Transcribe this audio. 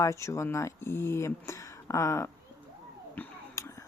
Передбачувана і.